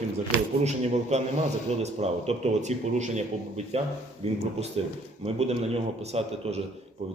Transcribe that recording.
Закрили. Порушення ВЛК нема, закрили справу. Тобто оці порушення побиття він пропустив. Ми будемо на нього писати теж.